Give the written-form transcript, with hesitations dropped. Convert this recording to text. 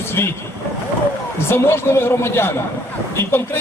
Світі, заможними громадянами. І конкретно.